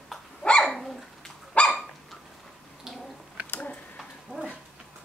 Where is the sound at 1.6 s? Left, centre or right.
Left.